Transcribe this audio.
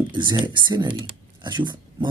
The scenery، أشوف.